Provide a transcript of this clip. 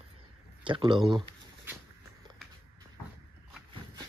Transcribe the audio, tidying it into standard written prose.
Chất lượng luôn.